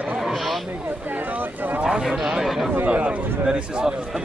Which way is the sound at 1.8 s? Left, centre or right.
Centre.